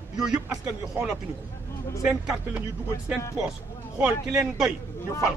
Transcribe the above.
Yooyu yëpp askan wi xoolatuñu ko. Seen carte la ñuy dugal seen poche, xool ki leen doy ñu fal.